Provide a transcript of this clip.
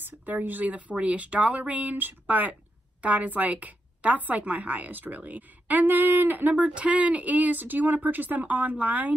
They're usually in the $40-ish range, but that's like my highest really. And then number 10 is, do you want to purchase them online?